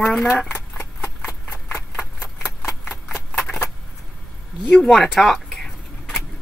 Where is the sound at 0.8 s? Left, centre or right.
Left.